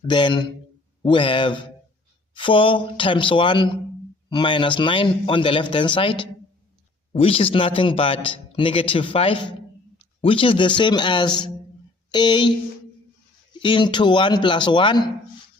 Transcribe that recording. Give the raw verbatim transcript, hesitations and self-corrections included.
Then we have four times one minus nine on the left hand side, which is nothing but negative five, which is the same as a into one plus one.